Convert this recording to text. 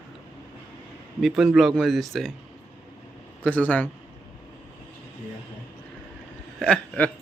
मी पण ब्लॉगमध्ये दिसतोय, कसं सांग.